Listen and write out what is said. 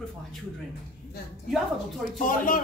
Pray for our children. You have an authority over your